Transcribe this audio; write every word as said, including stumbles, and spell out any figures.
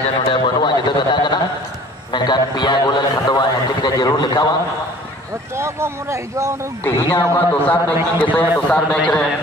नोडे बनुआ जुदा कथा कना मेनखान पिया गोल लेखान दो हैट्रिक रे जरूर लिखावा। तिहिnya ओका दोसार मैच इन दिसोया दोसार मैच रे।